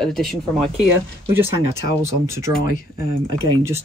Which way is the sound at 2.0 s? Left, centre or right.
Centre.